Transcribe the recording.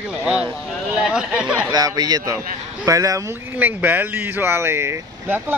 Lah piye to? Balamu ki ning Bali soale. Lah aku.